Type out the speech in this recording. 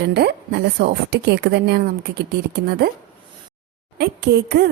നല്ല soft cake തന്നെയാണ് നമുക്ക് കിട്ടിയിരിക്കുന്നത്. കേക്ക്.